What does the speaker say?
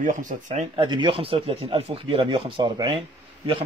195، هذه 135 الف كبيرة 145.